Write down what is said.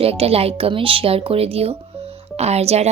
একটা like, comment, share করে দিও। আর যারা